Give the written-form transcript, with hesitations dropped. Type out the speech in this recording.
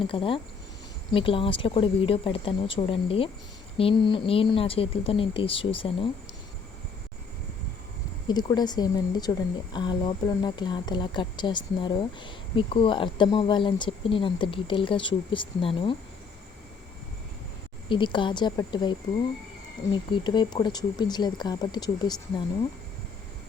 కదా, మీకు లాస్ట్లో కూడా వీడియో పెడతాను చూడండి. నేను నా చేతులతో నేను తీసి చూశాను. ఇది కూడా సేమ్ అండి. చూడండి, ఆ లోపల ఉన్న క్లాత్ ఎలా కట్ చేస్తున్నారో మీకు అర్థం అవ్వాలని చెప్పి నేను అంత డీటెయిల్గా చూపిస్తున్నాను. ఇది కాజా పట్టు వైపు, మీకు ఇటువైపు కూడా చూపించలేదు కాబట్టి చూపిస్తున్నాను.